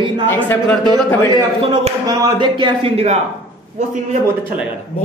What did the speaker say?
Accept करते हो तो कमेंट। देख क्या सीन दिखा, वो सीन मुझे बहुत अच्छा लगा था।